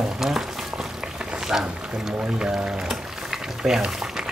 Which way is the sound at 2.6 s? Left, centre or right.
Centre.